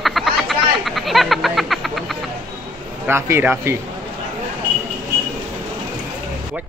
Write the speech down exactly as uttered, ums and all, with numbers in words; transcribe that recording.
Rafi Rafi.